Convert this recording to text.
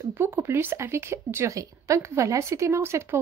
Beaucoup plus avec du riz. Donc voilà, c'était ma recette pour.